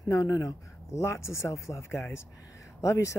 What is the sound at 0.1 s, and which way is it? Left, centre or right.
Speech, left.